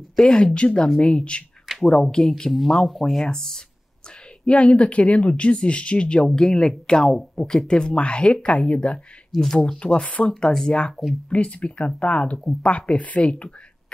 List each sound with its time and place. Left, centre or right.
0.1 s speech: centre
1.8 s speech: centre
2.5 s speech: centre
4.5 s speech: left
6.3 s speech: centre
9.3 s speech: centre
9.6 s speech: left